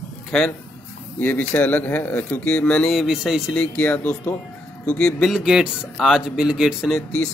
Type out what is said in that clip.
खैर ये विषय अलग है, क्योंकि मैंने ये विषय इसलिए किया दोस्तों क्योंकि बिल गेट्स, आज बिल गेट्स ने 30